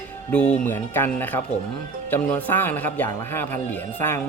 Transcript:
ดูเหมือนกันนะครับผมจำนวนสร้างนะครับอย่างละ 5,000 เหรียญสร้าง